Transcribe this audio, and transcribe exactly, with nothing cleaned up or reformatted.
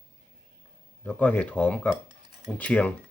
แล้วก็เห็ดหอมกับกุนเชียง